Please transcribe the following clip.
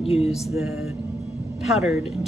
Use the powdered